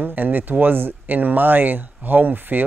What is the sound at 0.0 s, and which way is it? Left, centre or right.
A man's voice, right.